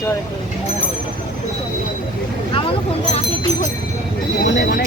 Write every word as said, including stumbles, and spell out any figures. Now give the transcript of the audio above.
আমাকে ফোনটা রাখলে কি হতো? অনেক অনেক।